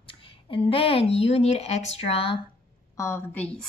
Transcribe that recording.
And then you need extra of these.